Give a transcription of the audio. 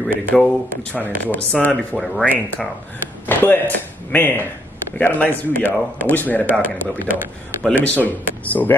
Ready to go. We're trying to enjoy the sun before the rain come. But man, we got a nice view, y'all. I wish we had a balcony, but we don't. But let me show you. So guys,